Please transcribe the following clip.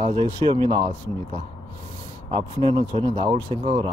저기 수염이 나왔습니다. 아픈 애는 전혀 나올 생각을.